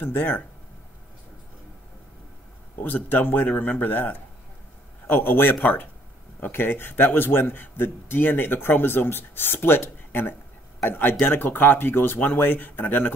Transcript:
There? What was a dumb way to remember that? Oh, away apart. Okay, that was when the DNA, the chromosomes split, and an identical copy goes one way, an identical